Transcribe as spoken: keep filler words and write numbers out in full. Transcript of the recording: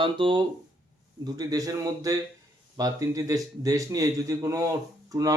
সাধারণত দুটি দেশের মধ্যে বা তিনটি দেশ দেশ নিয়ে যদি কোনো টুর্নামেন্ট।